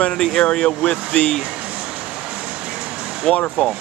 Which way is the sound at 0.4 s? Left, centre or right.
Left.